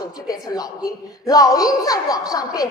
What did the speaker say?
就变成老鹰，老鹰在往上变。